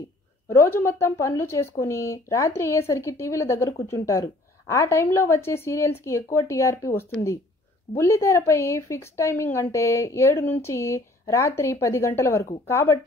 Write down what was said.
రోజు మొత్తం పనులు చేసుకుని రాత్రి అయ్యేసరికి టీవీల దగ్గర కూర్చుంటారు. ఆ టైంలో వచ్చే సీరియల్స్కి ఎక్కువ టీఆర్పీ వస్తుంది. బుల్లితెరపై ఫిక్స్ టైమింగ్ అంటే 7 నుంచి రాత్రి 10 గంటల వరకు. కాబట్టి.